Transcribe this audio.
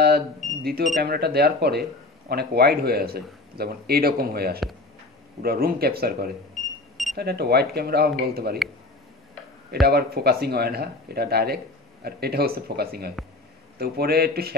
দ্বিতীয় ক্যামেরাটা দেওয়ার পরে অনেক ওয়াইড হয়ে আসে, যেমন এইরকম হয়ে আসে, পুরো রুম ক্যাপচার করে। এটা একটা ওয়াইড ক্যামেরা আমি বলতে পারি। এটা আবার ফোকাসিং হয় না, এটা ডাইরেক্ট, আর এটা হচ্ছে ফোকাসিং হয়। তো উপরে একটু।